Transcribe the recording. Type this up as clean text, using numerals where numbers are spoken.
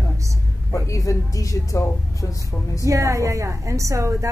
Or even digital transformation. Yeah. And so that.